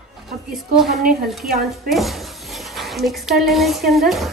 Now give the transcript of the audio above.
अब इसको हमने हल्की आंच पे मिक्स कर लेना है इसके अंदर।